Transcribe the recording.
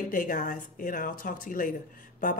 Day, guys, and I'll talk to you later. Bye-bye.